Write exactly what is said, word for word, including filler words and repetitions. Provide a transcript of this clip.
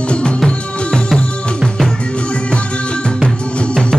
(no speech)